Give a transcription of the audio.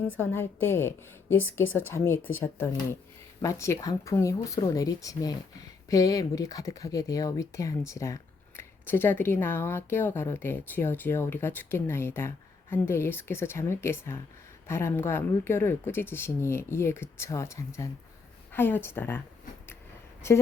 행선할 때에 예수께서 잠이 드셨더니 마치 광풍이 호수로 내리치매 배에 물이 가득하게 되어 위태한지라. 제자들이 나와 깨어 가로되 주여 주여 우리가 죽겠나이다 한데 예수께서 잠을 깨사 바람과 물결을 꾸짖으시니 이에 그쳐 잔잔하여지더라.